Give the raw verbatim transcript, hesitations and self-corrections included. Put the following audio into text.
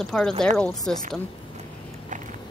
A part of their old system.